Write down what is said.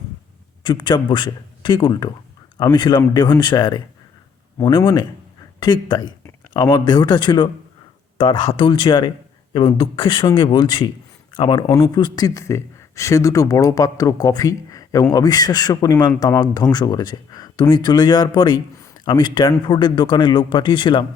চুপচাপ বসে। ঠিক উল্টো, আমি ছিলাম ডেভনশায়ারে। মনে মনে? ঠিক তাই। আমার দেহটা ছিল তার হাতল চেয়ারে, এবং দুঃখের সঙ্গে বলছি, আমার অনুপস্থিতিতে সে দুটো বড় পাত্র কফি এবং অবিশ্বাস্য পরিমাণ তামাক ধ্বংস করেছে। তুমি চলে যাওয়ার পরেই আমি স্ট্যানফোর্ডের দোকানে লোক পাঠিয়েছিলাম।